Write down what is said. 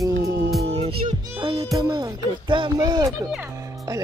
Olha o tamanco, tamanco. Olha.